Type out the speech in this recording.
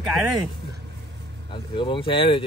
Cái đây. Ăn thừa bông xe rồi.